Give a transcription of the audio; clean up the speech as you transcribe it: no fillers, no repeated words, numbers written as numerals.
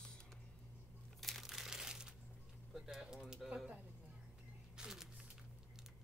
Put that on the. Put that in there. Please.